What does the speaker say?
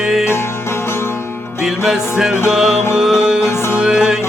Bilmez sevdamızı.